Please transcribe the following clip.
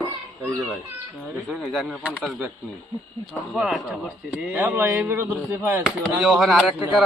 এই যে ভাই, দেখছেন, এই যে আপনার 50 ব্যাগ নিন। এই যে ওখানে আরেকটা।